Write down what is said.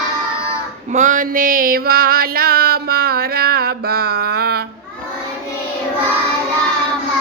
મને વાલા મારા બા.